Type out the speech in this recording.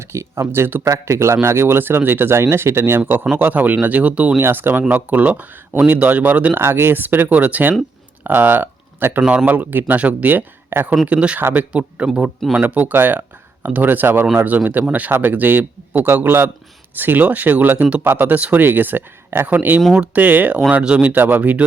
কি। যেহেতু প্র্যাকটিক্যাল, আমি আগে বলেছিলাম যে এটা জানি না, সেটা নিয়ে আমি কখনো কথা বলি না। যেহেতু উনি আজকে আমাকে নক করলো, উনি 10-12 দিন আগে স্প্রে করেছেন একটা নর্মাল কীটনাশক দিয়ে, এখন কিন্তু সাবেক মানে পোকায় ধরেছে আবার ওনার জমিতে, মানে সাবেক যে পোকাগুলা ছিল সেগুলা কিন্তু পাতাতে ছড়িয়ে গেছে। এখন এই মুহূর্তে ওনার জমিটা বা ভিডিও।